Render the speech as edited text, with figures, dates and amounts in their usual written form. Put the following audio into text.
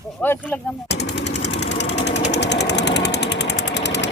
ওই।